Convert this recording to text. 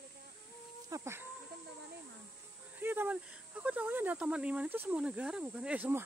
Apa? Ini kan Taman Iman. Iya, taman. Aku tahunya ada Taman Iman itu semua negara bukan? Semua.